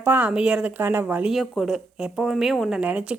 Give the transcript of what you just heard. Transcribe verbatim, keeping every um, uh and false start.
அமையறதுக்கான வழியை கொடு. எப்போவுமே உன்னை நினச்சி.